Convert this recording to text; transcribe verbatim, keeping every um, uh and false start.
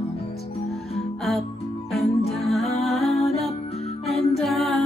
Up and down, up and down.